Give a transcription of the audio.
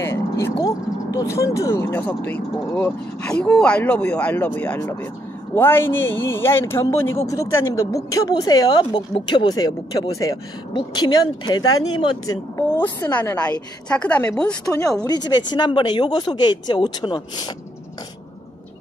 있고 또 손주 녀석도 있고. 아이고, I love you, I love you, I love you. 와인이 이 아이는 견본이고 구독자님도 묵혀보세요. 묵혀보세요. 묵혀보세요. 묵히면 대단히 멋진 뽀스 나는 아이. 자, 그 다음에 문스톤이요. 우리 집에 지난번에 요거 소개했지. 5,000원.